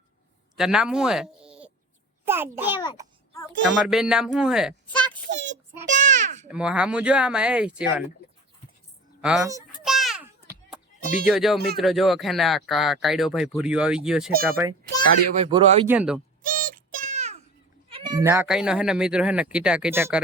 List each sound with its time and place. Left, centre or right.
0.5 s speech: centre
2.7 s a child's voice: centre
3.3 s speech: centre
5.3 s child singing: right
6.0 s a sound: right
6.5 s speech: centre
9.2 s speech: centre
9.8 s children playing: centre
11.3 s speech: centre
16.0 s speech: centre
16.4 s a sound: right
17.8 s speech: centre